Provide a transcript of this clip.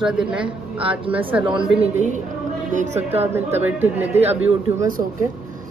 दूसरा दिन है, आज मैं सैलून भी नहीं गई, देख सकते हो आज मेरी तबीयत ठीक नहीं थी, अभी उठी हूँ मैं सो के।